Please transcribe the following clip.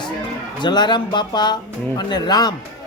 જલારામ બાપા અને રામ.